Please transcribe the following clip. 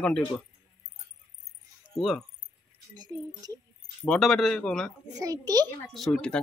କ'ଣ ଟିକେ କୁହ, କୁହ, ବଡ଼ ପାଟିରେ କହୁନା। ସୁଇଟି। ସୁଇଟି।